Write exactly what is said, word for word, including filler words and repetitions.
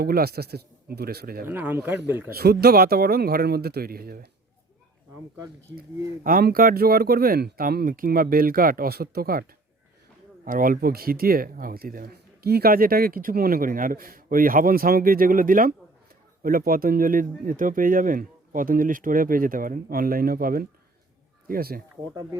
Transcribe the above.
ওগুলো আস্তে আস্তে দূরে সরে যাবে। মানে আম কাঠ, বেল কাঠ। শুদ্ধ বাতাবরণ ঘরের মধ্যে তৈরি হয়ে যাবে। আম কাঠ ঘি দিয়ে। আম কাঠ জোগাড় করবেন, তাম কিংবা বেল কাঠ, অসত্য কাঠ, আর অল্প ঘি দিয়ে আহুতি দেবেন। কী কাজ এটাকে কিছু মনে করি না। আর ওই হাবন সামগ্রী যেগুলো দিলাম ওগুলো পতঞ্জলির এতেও পেয়ে যাবেন, পতঞ্জলি স্টোরেও পেয়ে যেতে পারেন, অনলাইনেও পাবেন, ঠিক আছে। কটা?